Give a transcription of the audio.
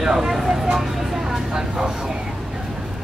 谢谢。